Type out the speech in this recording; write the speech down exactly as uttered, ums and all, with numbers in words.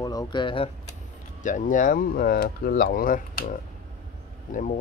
Là ok ha. Chả nhám, à, cưa lọng ha. À, anh em mua.